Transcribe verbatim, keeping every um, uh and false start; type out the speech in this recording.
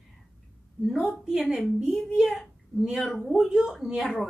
No tiene envidia, ni orgullo, ni arrogancia.